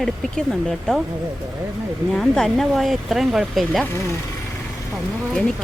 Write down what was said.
എടുപ്പിക്കുന്നുണ്ട് കേട്ടോ. ഞാൻ തന്നെ പോയാൽ ഇത്രയും കുഴപ്പമില്ല. എനിക്ക്.